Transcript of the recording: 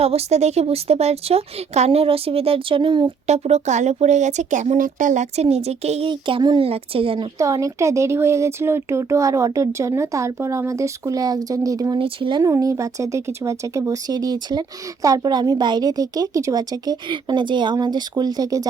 অবস্থা দেখে বুঝতে পারছো, কানের অসুবিধার জন্য মুখটা পুরো কালো পড়ে গেছে, কেমন একটা লাগছে, নিজেকেই কেমন লাগছে যেন। তো অনেকটা দেরি হয়ে গেছিলো ওই টোটো আর অটোর জন্য। তারপর আমাদের স্কুলে একজন দিদিমণি ছিলেন, উনি বাচ্চাদের কিছু বাচ্চাকে বসিয়ে দিয়েছিলেন। তারপর আমি বাইরে থেকে কিছু বাচ্চাকে মানে যে আমাদের স্কুল থেকে।